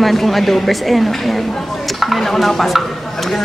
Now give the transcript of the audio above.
Kong adobers. Ayan o, ayan. Ngayon ako nakapasok.